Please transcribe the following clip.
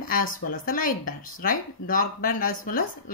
As well as the light bands, right? Dark band as well as